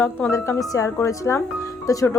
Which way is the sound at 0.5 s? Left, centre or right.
Left.